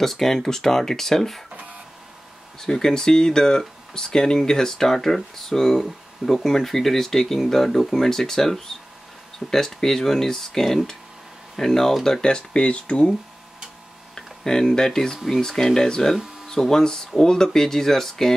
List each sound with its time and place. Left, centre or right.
0.0 s speech: centre
2.6 s speech: centre
14.1 s speech: centre